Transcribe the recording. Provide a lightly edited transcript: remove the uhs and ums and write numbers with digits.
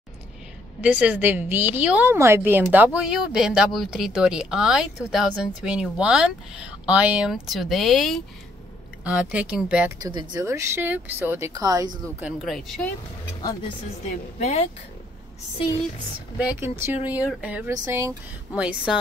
This is the video, my BMW 330i 2021. I am today taking back to the dealership, so the car is looking great shape. And this is the back seats, back interior, everything. My son.